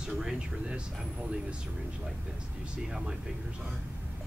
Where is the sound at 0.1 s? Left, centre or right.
Centre.